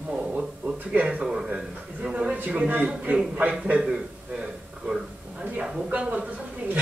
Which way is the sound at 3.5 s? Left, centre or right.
Centre.